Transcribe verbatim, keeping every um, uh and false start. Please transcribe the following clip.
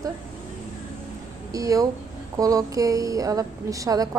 E eu coloquei ela lixada com